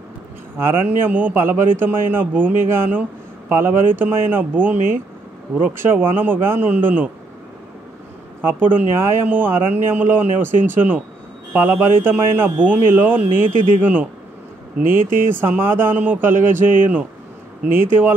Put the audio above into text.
అరణ్యము ఫలభరితమైన భూమిగాను, ఫలభరితమైన భూమి వృక్షవనముగా నుండును. అప్పుడు న్యాయము అరణ్యములో నివసించును, ఫలభరితమైన భూమిలో నీతి దిగును. నీతి సమాధానము కలుగజేయును. నీతి వలన.